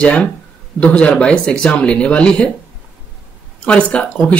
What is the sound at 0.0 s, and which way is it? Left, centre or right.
Speech, centre.